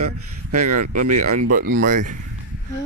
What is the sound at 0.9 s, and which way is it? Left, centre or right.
Speech, right.